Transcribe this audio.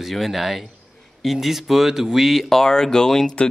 You and I, in this pod, we are going to